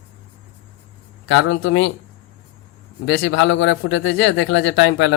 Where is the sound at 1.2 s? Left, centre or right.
Left.